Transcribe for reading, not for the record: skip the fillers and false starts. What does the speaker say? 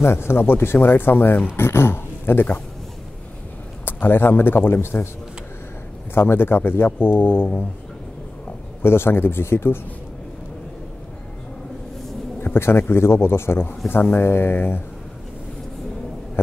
Ναι, θέλω να πω ότι σήμερα ήρθαμε 11. Αλλά ήρθαμε 11 πολεμιστές. Ήρθαμε 11 παιδιά που έδωσαν για την ψυχή τους και παίξαν εκπληκτικό ποδόσφαιρο. Ήρθαν.